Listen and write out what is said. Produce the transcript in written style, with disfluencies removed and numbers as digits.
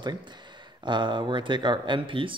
We're going to take our end piece.